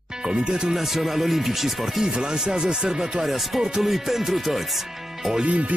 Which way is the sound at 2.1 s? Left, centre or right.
Centre.